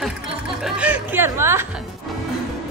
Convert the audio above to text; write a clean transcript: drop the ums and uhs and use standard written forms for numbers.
เครียดมาก